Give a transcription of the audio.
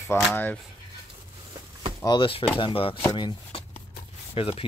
5. All this for 10 bucks. I mean, here's a